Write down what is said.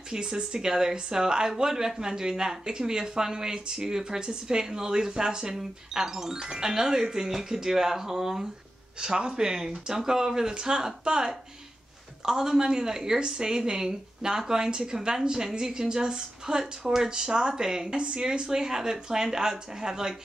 Pieces together, so I would recommend doing that. It can be a fun way to participate in Lolita fashion at home. Another thing you could do at home, shopping. Don't go over the top, but all the money that you're saving not going to conventions, you can just put towards shopping. I seriously have it planned out to have like